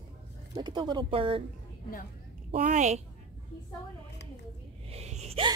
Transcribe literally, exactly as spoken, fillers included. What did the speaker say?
Look at the little bird. No. Why? He's so annoying in the movie.